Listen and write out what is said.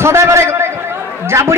ସଦାବେଳେ ଜାବୁଡ଼ି।